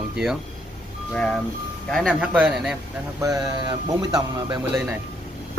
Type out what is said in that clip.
Vận chuyển. Và cái 5 HP này anh em, 5 HP 4 tông 30 ly này.